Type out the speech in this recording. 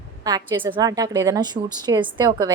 Pack చేసేసాం. అంటే అక్కడ ఏదైనా షూట్స్ చేస్తే ఒకవేళ.